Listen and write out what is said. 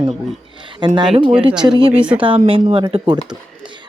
അങ്ങ് പോയി. എന്നാലും ഒരു ചെറിയ പീസ് താ അമ്മേന്ന് പറഞ്ഞിട്ട് കൊടുത്തു.